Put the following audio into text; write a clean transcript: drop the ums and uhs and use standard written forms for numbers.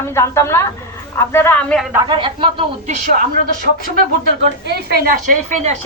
আমি জানতাম না। আপনারা আমি ডাকার একমাত্র উদ্দেশ্য, আমরা তো সবসময় ভোট দরকার, এই ফেনা সেই ফেনা।